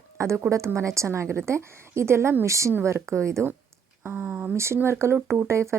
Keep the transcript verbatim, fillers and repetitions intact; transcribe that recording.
ಅದು ಕೂಡ ತುಂಬಾ ಚೆನ್ನಾಗಿರುತ್ತೆ. ಇದೆಲ್ಲ ಮಿಷಿನ್ ವರ್ಕ್. ಇದು ಮಿಷಿನ್ ವರ್ಕಲ್ಲೂ ಟೂ ಟೈಪಲ್ಲಿ.